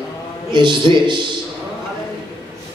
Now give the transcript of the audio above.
is this.